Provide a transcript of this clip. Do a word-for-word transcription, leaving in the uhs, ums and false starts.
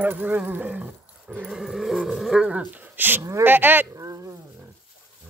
Shh. Eh, eh.